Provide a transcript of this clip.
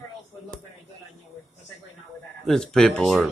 These people are